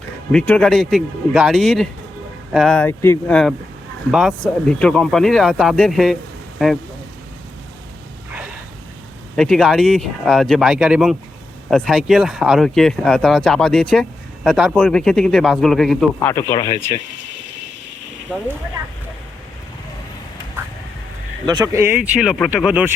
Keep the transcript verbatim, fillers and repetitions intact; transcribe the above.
Victor গাড়ি একটি গাড়ির আহ, একটি আহ, বাস ভিক্টর কোম্পানির আহ, তাদের হে- আহ, একটি গাড়ি আহ, যে বাইকার এবং আহ, সাইকেল আরোহীকে আহ, তারা চাপা দিয়েছে, আহ, তার পরিপ্রেক্ষিতে কিন্তু এই বাসগুলোকে কিন্তু আটক করা হয়েছে। দর্শক, এই ছিল প্রত্যক্ষদর্শী।